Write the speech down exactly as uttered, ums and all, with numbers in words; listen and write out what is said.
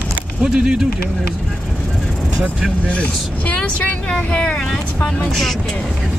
What did you do, Kiana? That ten minutes. She had to straighten her hair and I had to find my jacket.